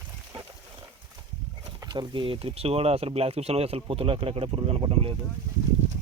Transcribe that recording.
అసలుకి త్రిప్స్ కూడా అసలు బ్లాక్ త్రిప్స్ అనేవి అసలు పూతలో ఎక్కడెక్కడ పురుగు కనపడడం లేదు.